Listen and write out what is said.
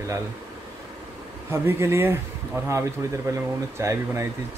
फिलहाल अभी के लिए। और हाँ, अभी थोड़ी देर पहले हम लोगों ने चाय भी बनाई थी।